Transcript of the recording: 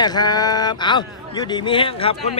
ครับ เอา อยู่ดีมีแฮงครับคุณแม่